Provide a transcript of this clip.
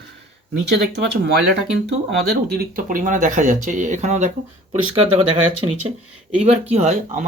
নিচে দেখতে পাচ্ছ ময়লাটা কিন্তু আমাদের অতিরিক্ত পরিমাণে দেখা যাচ্ছে। এখানেও দেখো পরিষ্কার দেখো দেখা যাচ্ছে নিচে। এইবার কি হয়,